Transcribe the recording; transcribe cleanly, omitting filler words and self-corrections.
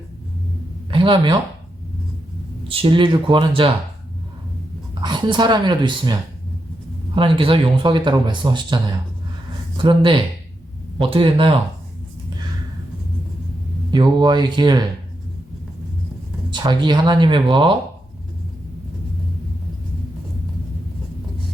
행하며 진리를 구하는 자 한 사람이라도 있으면 하나님께서 용서하겠다고 말씀하셨잖아요. 그런데 어떻게 됐나요? 여호와의 길, 자기 하나님의 법,